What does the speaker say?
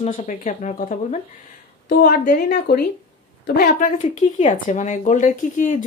সাপেক্ষে আপনারা কথা বলবেন। তো আর দেরি না করি। তো ভাই, আপনার কাছে কি কি আছে, মানে গোল্ডের কি কি?